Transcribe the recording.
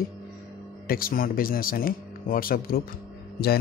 Tech smart business అని WhatsApp group join.